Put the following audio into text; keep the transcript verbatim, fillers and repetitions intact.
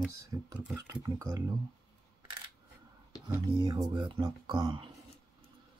इससे ऊपर का स्ट्रिप निकाल लो और ये हो गया अपना काम।